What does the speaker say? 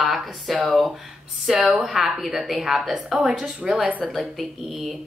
So happy that they have this. Oh, I just realized that like the E